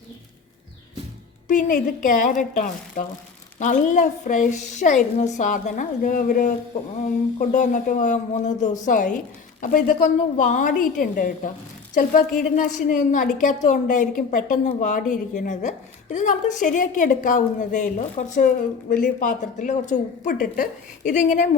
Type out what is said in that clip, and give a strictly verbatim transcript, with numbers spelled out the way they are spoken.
പിന്നെ ഇത് ക്യാരറ്റാണ് കേട്ടോ. നല്ല ഫ്രഷായിരുന്നു സാധനം. ഇത് അവർ കൊണ്ടുവന്നിട്ട് മൂന്ന് ദിവസമായി. അപ്പോൾ ഇതൊക്കെ ഒന്ന് വാടിയിട്ടുണ്ട് കേട്ടോ. ചിലപ്പോൾ കീടനാശിനി ഒന്നും അടിക്കാത്തത് കൊണ്ടായിരിക്കും പെട്ടെന്ന് വാടിയിരിക്കുന്നത്. ഇത് നമുക്ക് ശരിയാക്കി എടുക്കാവുന്നതേ ഉള്ളൂ. കുറച്ച് വലിയ പാത്രത്തിൽ കുറച്ച് ഉപ്പിട്ടിട്ട് ഇതിങ്ങനെ.